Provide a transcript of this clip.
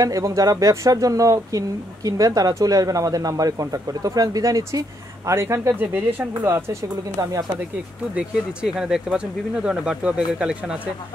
এবং যারা ব্যবসার জন্য কিনবেন তারা চলে আসবেন আমাদের নাম্বারে কন্ট্যাক্ট করে। তো ফ্রেন্ডস, বিদায় নিচ্ছি। আর এখানকার যে ভেরিয়েশনগুলো আছে সেগুলো কিন্তু আমি আপনাদেরকে একটু দেখিয়ে দিচ্ছি। এখানে দেখতে পাচ্ছেন বিভিন্ন ধরনের বাটুয়া ব্যাগের কালেকশন আছে।